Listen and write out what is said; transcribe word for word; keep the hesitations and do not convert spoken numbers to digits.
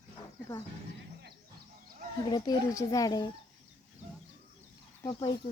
हे पहा, इकडे पेरूचे झाड आहे, पपईचं.